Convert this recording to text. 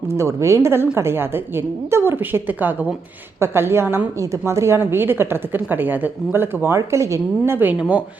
இந்த ஒரு வேண்டுதல்னு கிடையாது, எந்த ஒரு விஷயத்துக்காகவும், இப்போ கல்யாணம் இது மாதிரியான வீடு கட்டுறதுக்குன்னு கிடையாது. உங்களுக்கு வாழ்க்கையில் என்ன வேணுமோ